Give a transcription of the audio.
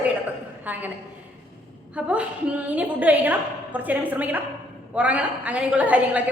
എടുത്ത് അങ്ങനെ. അപ്പോൾ ഇനി ഫുഡ് കഴിക്കണം, കുറച്ച് നേരം വിശ്രമിക്കണം, ഉറങ്ങണം, അങ്ങനെയൊക്കെയുള്ള കാര്യങ്ങളൊക്കെ.